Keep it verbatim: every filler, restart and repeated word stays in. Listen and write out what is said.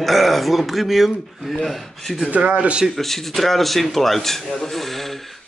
Voor een premium Ja. ziet het er aardig, ziet het er aardig simpel uit. Ja, dat wel. Ja.